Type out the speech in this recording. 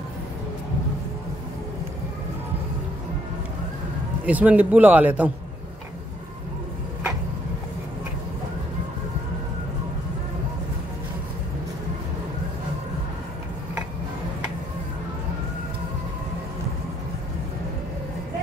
इसमें नींबू लगा लेता हूँ।